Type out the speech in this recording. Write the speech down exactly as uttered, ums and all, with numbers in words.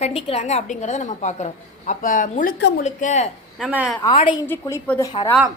கண்டிக்கிறாங்க அப்படிங்கிறத நம்ம பார்க்குறோம். அப்போ முழுக்க முழுக்க நம்ம ஆடையின்றி குளிப்பது ஹராம்.